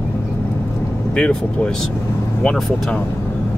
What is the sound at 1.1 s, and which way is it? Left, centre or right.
Speech, centre.